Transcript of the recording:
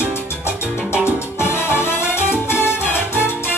(no speech)